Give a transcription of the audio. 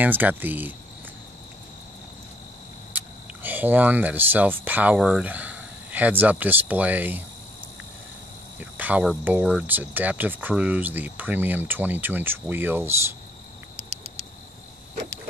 It's got the horn that is self-powered, heads-up display, your power boards, adaptive cruise, the premium 22-inch wheels.